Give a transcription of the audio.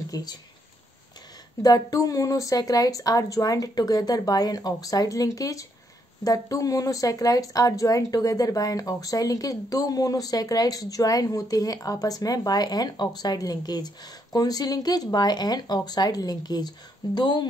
The two monosaccharides are joined together by an oxide linkage. The two monosaccharides are joined together by an oxide linkage. दो monosaccharides join होते हैं आपस में bye N oxide linkage. कौन सी linkage? By an oxide linkage. दो।